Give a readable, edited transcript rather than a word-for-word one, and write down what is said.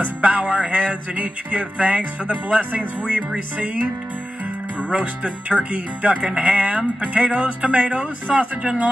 Let's bow our heads and each give thanks for the blessings we've received. Roasted turkey, duck, and ham, potatoes, tomatoes, sausage, and